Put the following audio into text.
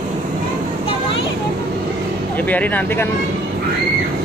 Ya biarin nanti kan.